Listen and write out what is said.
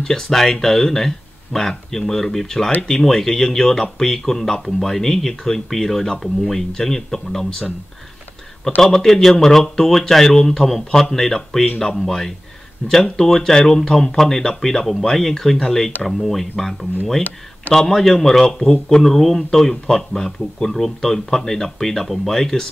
ជាក់ស្ដែងទៅណា។ បាទ យើងមើលរបៀបឆ្លើយទី1 គឺយើងយក12គុណ18នេះ យើងឃើញ216 អញ្ចឹងយើងទុកម្ដុំសិន។ បន្តមកទៀត យើងមករកតួចែករួមធំបំផុតនៃ12 18។ អញ្ចឹងតួចែករួមធំបំផុតនៃ12 18 យើងឃើញថាលេខ6 បាន6។ តមកយើងមករកពហុគុណរួមតូចបំផុត។ បាទ ពហុគុណរួមតូចបំផុតនៃ12 18 គឺ